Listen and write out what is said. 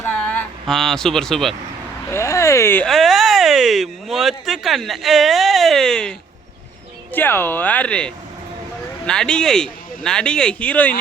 ஆ, super super. ஏய் ஏய், மொத்து கண்ணு. ஏய், அரே, நடிகை நடிகை, ஹீரோயின்.